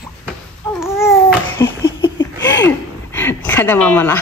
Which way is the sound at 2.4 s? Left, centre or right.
Left.